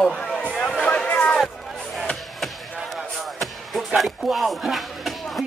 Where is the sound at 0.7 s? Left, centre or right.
Centre.